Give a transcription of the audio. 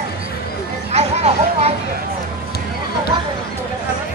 And I had a whole idea for it. We were wondering if you were going to.